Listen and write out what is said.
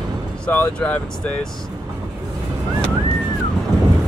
Solid driving, Stace.